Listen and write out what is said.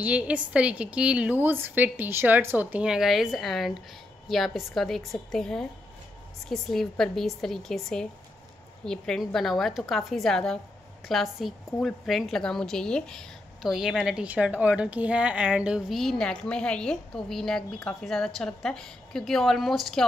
ये इस तरीके की loose fit T shirts होती हैं गाइज, एंड ये आप इसका देख सकते हैं, इसकी स्लीव पर भी इस तरीके से ये प्रिंट बना हुआ है, तो काफ़ी ज़्यादा classy cool print लगा मुझे ये। तो ये मैंने T shirt order की है and V neck में है ये, तो वी नेक भी काफ़ी ज़्यादा अच्छा लगता है क्योंकि ऑलमोस्ट क्या।